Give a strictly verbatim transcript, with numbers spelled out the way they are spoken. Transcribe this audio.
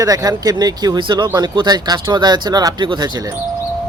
দেখেন কেমনি কি হয়েছিল, মানে কোথায় কাস্টমার দাঁড়িয়ে ছিল আর আপনি কোথায় ছিলেন?